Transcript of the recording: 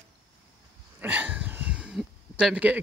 Don't forget to